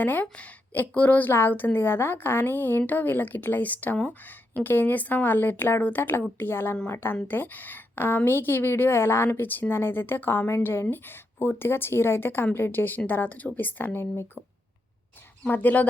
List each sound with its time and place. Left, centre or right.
0.0 s speech: left
1.3 s a woman's voice: left
15.4 s speech: left